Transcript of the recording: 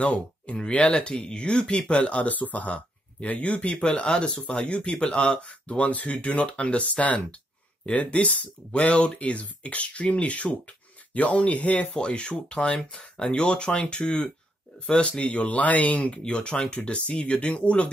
No, in reality, you people are the sufaha. Yeah, you people are the sufaha. You people are the ones who do not understand. Yeah, this world is extremely short. You're only here for a short time, and you're trying to, firstly, you're lying, you're trying to deceive, you're doing all of